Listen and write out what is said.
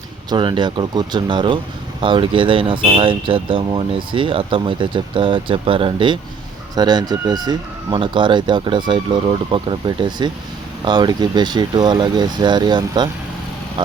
చూడండి, అక్కడ కూర్చున్నారు. ఆవిడకి ఏదైనా సహాయం చేద్దాము అనేసి అత్తమ్మ అయితే చెప్పారండి. సరే అని చెప్పేసి మన కారు అయితే అక్కడే సైడ్లో రోడ్డు పక్కన పెట్టేసి ఆవిడకి బెడ్షీటు అలాగే శారీ అంతా.